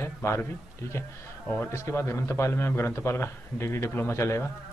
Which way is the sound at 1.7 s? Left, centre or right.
Left.